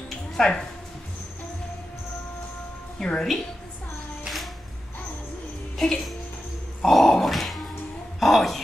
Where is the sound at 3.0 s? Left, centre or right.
Centre.